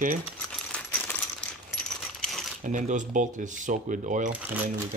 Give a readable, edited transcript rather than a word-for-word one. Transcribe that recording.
Okay, and then those bolt is soaked with oil, and then we're